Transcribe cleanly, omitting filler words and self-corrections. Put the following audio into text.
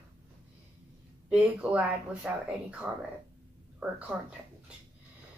Big lad without any comment or content.